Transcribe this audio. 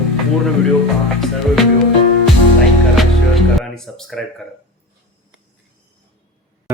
पूर्ण व्हिडिओ पहा, सर्व व्हिडिओ पहा, लाईक करा, शेअर करा आणि सबस्क्राईब करा.